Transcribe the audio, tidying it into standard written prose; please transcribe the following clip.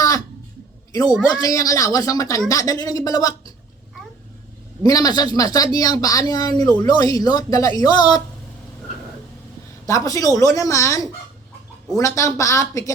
Inubos na iyang allowance ng matanda, dali lang ibalawak. Minamasad-masad niya ang paa niya ni Lolo, hilot, dala iyot. Tapos si Lolo naman, unat ang paa, pikit.